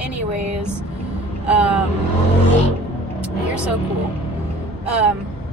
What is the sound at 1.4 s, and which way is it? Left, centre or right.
Speech, centre.